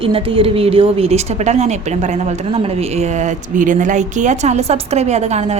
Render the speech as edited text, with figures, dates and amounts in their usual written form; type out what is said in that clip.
ഇന്നത്തെ ഈ ഒരു വീഡിയോ ഇഷ്ടപ്പെട്ടാൽ ഞാൻ എപ്പോഴും പറയുന്ന പോലെ തന്നെ നമ്മുടെ വീഡിയോ ഒന്ന് ലൈക്ക് ചെയ്യുക, ചാനൽ സബ്സ്ക്രൈബ് ചെയ്യാതെ കാണുന്നവർ.